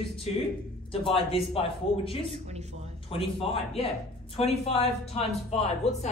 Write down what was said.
To divide this by 4, which is? 25. 25, yeah. 25 times 5, what's that?